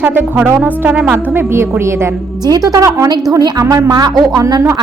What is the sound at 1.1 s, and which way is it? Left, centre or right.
A woman's voice, right.